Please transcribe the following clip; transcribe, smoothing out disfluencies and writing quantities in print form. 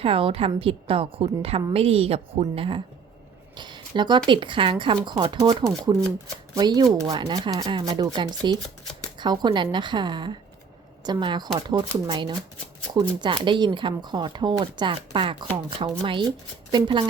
เขาทำผิดต่อคุณทำไม่ดีกับคุณนะคะ แล้วก็ติดค้างคำขอโทษของคุณไว้อยู่อะนะคะมาดูกันซิเขาคนนั้นนะคะ จะมาขอโทษคุณไหมเนาะคุณจะได้ยินคำขอโทษจากปากของเขาไหม เป็นพลัง